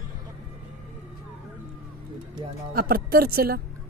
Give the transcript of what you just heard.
അപ്പുറത്തെറിച്ചല്ലോ.